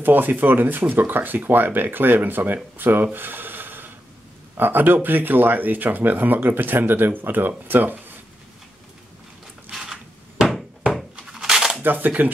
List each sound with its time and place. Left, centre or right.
0.0 s speech: right
9.7 s wood: centre
11.1 s a sound: centre
11.8 s speech: right